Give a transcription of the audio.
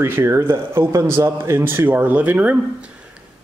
Here that opens up into our living room.